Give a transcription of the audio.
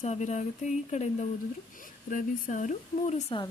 ಆಗುತ್ತೆ. ಈ ಕಡೆಯಿಂದ ಓದಿದ್ರು ರವಿ ಸಾರು 3000.